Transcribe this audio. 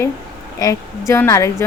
একজন আরেকজন।